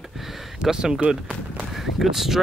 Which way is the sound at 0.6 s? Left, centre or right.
Centre.